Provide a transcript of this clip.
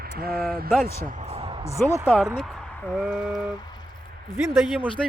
Далі. Золотарник. Він дає можливість.